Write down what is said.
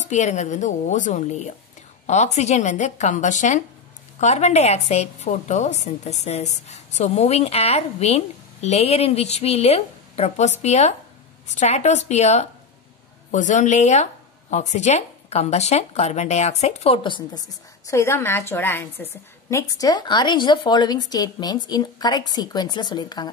ஸ்பியருங்கிறது வந்து ozone layer, oxygen வந்து combustion, carbon dioxide photosynthesis. So moving air, wind, layer in which we live, troposphere, stratosphere, ozone layer, oxygen, combustion, carbon dioxide, photosynthesis. So இதான் மேட்சோட answers. Next, arrange the following statements in correct சீக்வன்ஸ்ல சொல்லியிருக்காங்க.